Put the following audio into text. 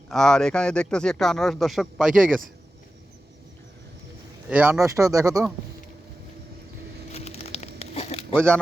আর এখানে দেখতেছি একটা আনারস দর্শক পাইকে গেছে। এই আনারসটা দেখো তো, ওই যে।